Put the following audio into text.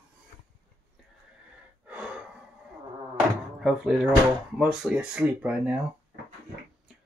Hopefully they're all mostly asleep right now.